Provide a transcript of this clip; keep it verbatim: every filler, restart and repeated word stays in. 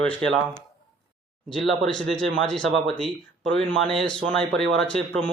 प्रवेश केला. जिल्हा परिषदेचे माजी सभापती प्रवीण माने हे सोनाई परिवाराचे प्रमुख.